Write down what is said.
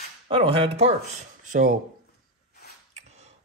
I don't have the parts. So